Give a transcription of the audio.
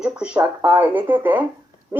Kuşak ailede de.